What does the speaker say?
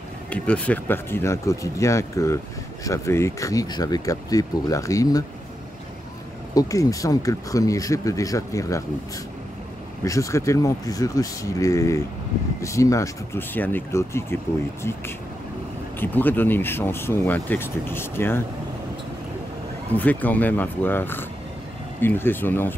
Qui peuvent faire partie d'un quotidien que j'avais écrit, que j'avais capté pour la rime. Ok, il me semble que le premier jet peut déjà tenir la route. Mais je serais tellement plus heureux si les images tout aussi anecdotiques et poétiques, qui pourraient donner une chanson ou un texte qui se tient, pouvaient quand même avoir une résonance.